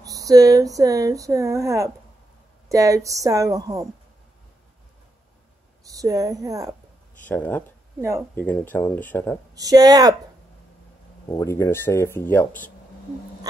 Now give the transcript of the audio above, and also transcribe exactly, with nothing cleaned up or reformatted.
Sir, sir, sir, help. Dad, silent home. Shut up. Shut up? No. You're going to tell him to shut up? Shut up. Well, what are you going to say if he yelps?